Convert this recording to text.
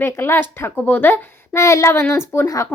ಬೇಕಲ್ಲ ಅಷ್ಟು ಹಾಕೋಬೋದು. ನಾ ಎಲ್ಲ ಒಂದೊಂದು ಸ್ಪೂನ್ ಹಾಕೊಂಡು.